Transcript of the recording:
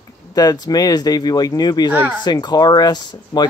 That's made his debut, like newbies, like Sincaris,